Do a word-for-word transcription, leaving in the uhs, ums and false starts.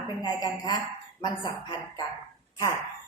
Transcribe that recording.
เป็นไงกันคะ มันสัมพันธ์กันค่ะ